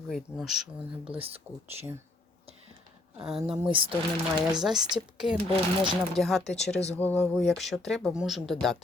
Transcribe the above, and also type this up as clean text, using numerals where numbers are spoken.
Видно, що вони блискучі. Намисто немає застібки, бо можна вдягати через голову, якщо треба, можу додати.